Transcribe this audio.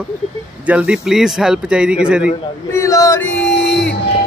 जल्दी please help चाहिदी किसे दी। लोहड़ी।